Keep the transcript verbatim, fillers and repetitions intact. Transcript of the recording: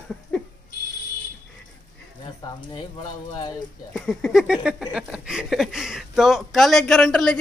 यहाँ सामने ही बड़ा हुआ है क्या। तो कल एक गारंटर लेके।